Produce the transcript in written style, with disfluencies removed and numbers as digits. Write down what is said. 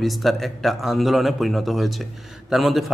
বিস্তার একটা আন্দোলনে পরিণত হয়েছে। তার মধ্যে।